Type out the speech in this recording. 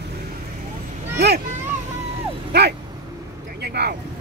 Lên. Đây. Chạy nhanh vào.